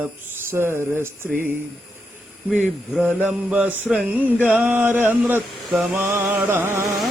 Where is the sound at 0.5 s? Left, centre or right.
Right.